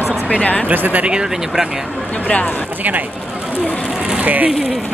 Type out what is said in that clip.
Masuk sepedaan. Terus tadi kita udah nyebrang ya? Nyebrang. Masih kan naik? Oke.